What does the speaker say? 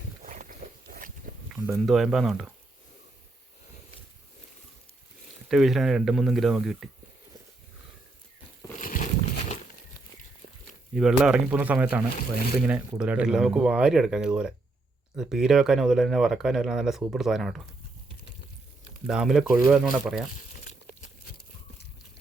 ഉണ്ട്, എന്ത് വയമ്പാന്നുണ്ടോ. ഒറ്റ വീശിന് 2-3 കിലോ നമുക്ക് കിട്ടി. ഈ വെള്ളം ഇറങ്ങിപ്പോകുന്ന സമയത്താണ് വയമ്പിങ്ങനെ കൂടുതലായിട്ട് നമുക്ക് വാരി എടുക്കാം ഇതുപോലെ. ഇത് പീര വെക്കാനും അതുപോലെ തന്നെ വറക്കാനും എല്ലാം നല്ല സൂപ്പർ സാധനം കേട്ടോ. ഡാമിലെ കൊഴുവ എന്ന് വേണമെങ്കിൽ പറയാം.